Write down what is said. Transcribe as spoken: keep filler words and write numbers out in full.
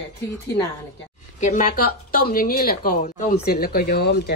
ที่ที่นานะจ๊ะเก็บมาก็ต้มอย่างนี้แหละก่อนต้มเสร็จแล้วก็ย้อมจ้ะ